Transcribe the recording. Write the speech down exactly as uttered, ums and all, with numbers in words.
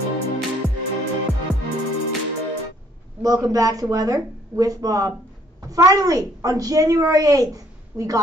Welcome back to Weather with Bob. Finally, on January eighth, we got